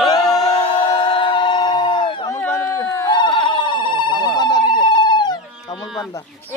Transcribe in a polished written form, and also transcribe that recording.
তামোল পাণ এটা দি দে। তামোল পাণ এটা দি দে। তামোল পাণ এটা।